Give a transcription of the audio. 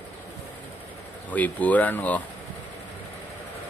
Hiburan kok.